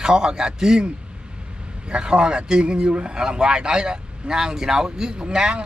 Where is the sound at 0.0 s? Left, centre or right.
Centre.